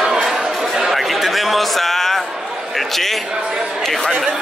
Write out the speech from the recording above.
Aquí tenemos a el Che, que cuando...